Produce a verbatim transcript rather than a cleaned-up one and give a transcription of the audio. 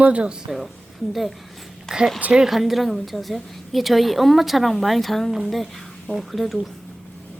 무너졌어요. 근데 가, 제일 간지러운 게 뭔지 아세요? 이게 저희 엄마 차랑 많이 다른 건데 어 그래도.